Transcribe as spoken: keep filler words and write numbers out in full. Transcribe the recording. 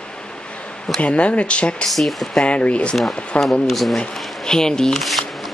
Okay, I'm now gonna check to see if the battery is not the problem using my handy